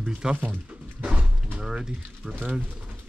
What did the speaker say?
Be tough one. We already prepared.